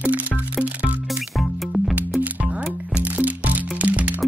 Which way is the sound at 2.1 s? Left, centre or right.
Right.